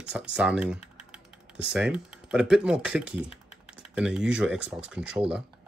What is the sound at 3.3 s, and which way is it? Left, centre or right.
Typing, left.